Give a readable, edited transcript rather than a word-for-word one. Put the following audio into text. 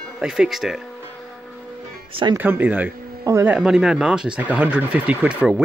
They fixed it. Same company though. Oh, they let a money man Martians take 150 quid for a